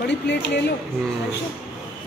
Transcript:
बड़ी प्लेट ले लो।